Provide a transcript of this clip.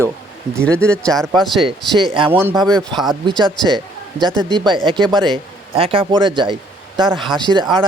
ধীরে ধীরে চারপাশে সে এমনভাবে ফাঁদ বিছাচ্ছে যাতে দীপা একেবারে একা পড়ে যায়। তার হাসির আড়াল।